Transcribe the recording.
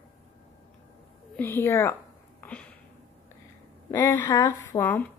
Here, may have lump.